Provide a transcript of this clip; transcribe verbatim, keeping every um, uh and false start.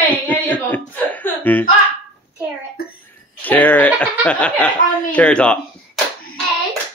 Any of them. Ah, carrot. Carrot. Okay. I mean, Carrot top. And.